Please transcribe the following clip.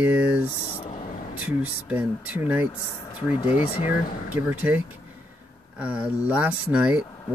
Is to spend 2 nights, 3 days here, give or take. Last night